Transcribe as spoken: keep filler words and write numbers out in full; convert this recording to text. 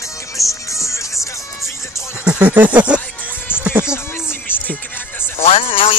One new.